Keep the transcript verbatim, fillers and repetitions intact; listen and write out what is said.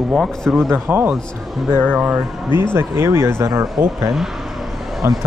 Walk through the halls, there are these like areas that are open on top.